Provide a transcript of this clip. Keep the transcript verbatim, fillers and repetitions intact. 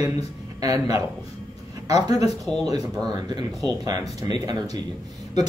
And metals. After this coal is burned in coal plants to make energy, the